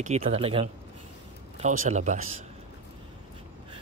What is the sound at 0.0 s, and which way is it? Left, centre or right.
Speech, right.